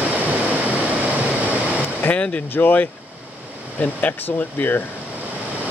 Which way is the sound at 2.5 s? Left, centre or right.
Left.